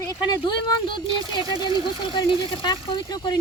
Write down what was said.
এখানে 2 মণ দুধ নিয়েছি, এটা দিয়ে আমি গোসল করে নিজেকে পাক পবিত্র করে।